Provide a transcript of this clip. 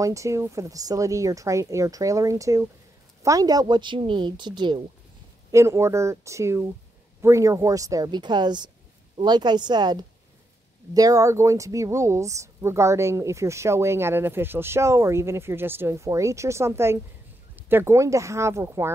To for the facility you're trailering to. Find out what you need to do in order to bring your horse there, because like I said, there are going to be rules regarding if you're showing at an official show or even if you're just doing 4-H or something. They're going to have requirements.